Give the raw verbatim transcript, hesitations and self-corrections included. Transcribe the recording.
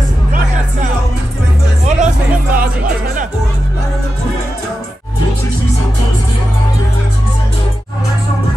俄罗斯风格，छैन।